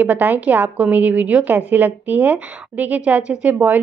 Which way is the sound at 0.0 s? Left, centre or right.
Right.